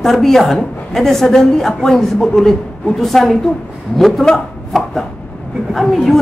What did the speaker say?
Tarbiyah ni, and then suddenly apa yang disebut oleh Utusan itu mutlak fakta. I mean, you